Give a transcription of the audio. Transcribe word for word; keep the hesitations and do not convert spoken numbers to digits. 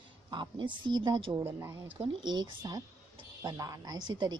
आपने सीधा जोड़ना है इसको, नहीं एक साथ बनाना है इसी तरीके।